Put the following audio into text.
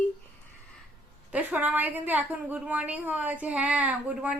তো সোনামাই কিন্তু এখন গুড মর্নিং হয়েছে। হ্যাঁ, গুড মর্নিং।